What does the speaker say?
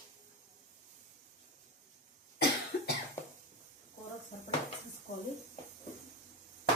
కూరకు సరిపడా చూసుకోవాలి.